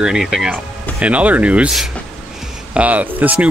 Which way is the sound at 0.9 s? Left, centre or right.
Right.